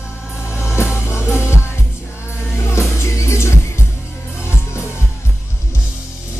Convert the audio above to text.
Of a lifetime. Come on, Virginia, get your hands up in the air. Let's go.